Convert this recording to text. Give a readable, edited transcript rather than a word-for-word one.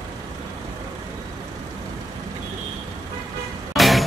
(no speech)